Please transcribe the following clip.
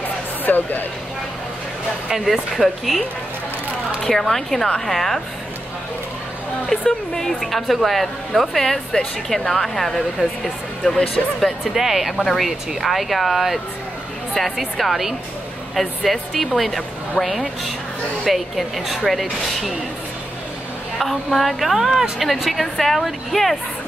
So good. And this cookie, Caroline cannot have. It's amazing. I'm so glad, no offense, that she cannot have it because it's delicious. But today, I'm gonna read it to you. I got Sassy Scottie, a zesty blend of ranch, bacon, and shredded cheese. Oh my gosh, and a chicken salad, yes.